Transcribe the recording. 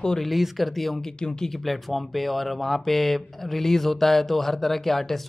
को रिलीज़ करती है उनकी क्योंकि की प्लेटफॉर्म पे, और वहाँ पे रिलीज़ होता है तो हर तरह के आर्टिस्ट।